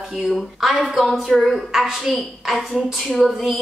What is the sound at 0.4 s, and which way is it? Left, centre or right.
A woman's voice, centre.